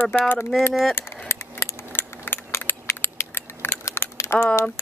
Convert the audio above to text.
About a minute.